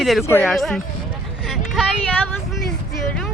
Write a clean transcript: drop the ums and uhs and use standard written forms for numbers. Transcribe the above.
Şeyleri koyarsın. Kar yağmasını istiyorum.